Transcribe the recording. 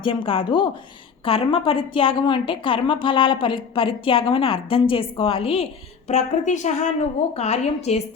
కాదు. కర్మ పరిత్యాగం అంటే కర్మ ఫలాల పరిత్యాగం అని అర్థం చేసుకోవాలి. ప్రకృతి సహా నువ్వు కార్యం చేస్తూ.